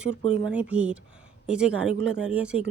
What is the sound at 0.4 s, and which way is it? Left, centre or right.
A woman's voice, centre.